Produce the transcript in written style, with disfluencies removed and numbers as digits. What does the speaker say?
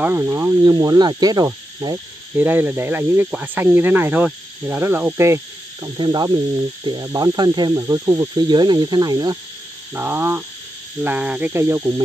Đó là nó như muốn là chết rồi. Đấy, thì đây là để lại những cái quả xanh như thế này thôi thì là rất là ok. Cộng thêm đó mình tỉa bón phân thêm ở cái khu vực phía dưới này như thế này nữa. Đó là cái cây dâu của mình.